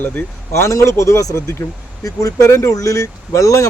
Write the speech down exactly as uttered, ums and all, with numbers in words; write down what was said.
ഉള്ളത്. ആണുങ്ങൾ പൊതുവെ ശ്രദ്ധിക്കും. ഈ കുളിപ്പരന്റെ ഉള്ളിൽ വെള്ളം.